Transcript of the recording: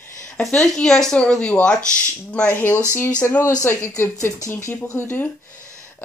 I feel like you guys don't really watch my Halo series. I know there's like a good 15 people who do.